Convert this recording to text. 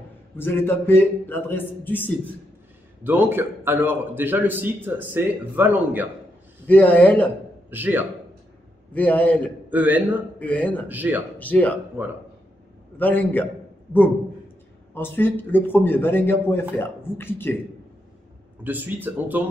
Vous allez taper l'adresse du site. Donc, alors, déjà le site, c'est Valenga. V-A-L G-A. V-A-L E-N E-N G-A. G-A. Voilà. Valenga. Boum. Ensuite, le premier, valenga.fr. Vous cliquez. De suite, on tombe